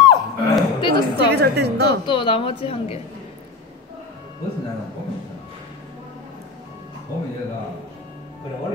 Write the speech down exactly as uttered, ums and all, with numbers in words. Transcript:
떼졌어. 되게 잘 떼진다. 또, 또 나머지 한 개. 무슨 나는 보면 있잖아. 보면 얘가. 그래.